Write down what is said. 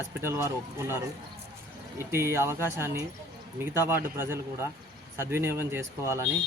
Hospital వారు ఒప్పుకున్నారు. ఇట్టి అవకాశాన్ని మిగతా వార్డు ప్రజలు కూడా సద్వినియోగం చేసుకోవాలని.